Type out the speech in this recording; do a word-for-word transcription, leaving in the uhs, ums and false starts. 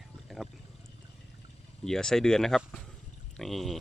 นะครับ เหยื่อไส้เดือนนะครับ นี่